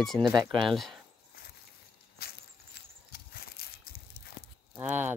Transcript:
It's in the background. Ah,